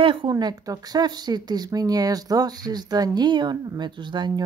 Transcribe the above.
Έχουν εκτοξεύσει τις μηνιαίες δόσεις δανείων με τους.